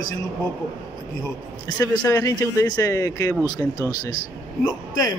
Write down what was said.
Un poco a Quijote. Ese berrinche usted dice que busca entonces. No,